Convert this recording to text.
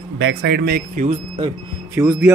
Back side में एक fuse दिया।